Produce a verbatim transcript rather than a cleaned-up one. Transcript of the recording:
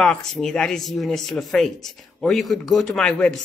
Me. That is Eunice Lafayette. Or you could go to my website.